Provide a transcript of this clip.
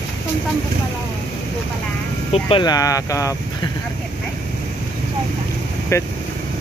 ส้มตำปูปลาร้าปูปลาร้า ปูปลาร้าครับ เอาเผ็ดไหม ใช่ค่ะ เผ็ด.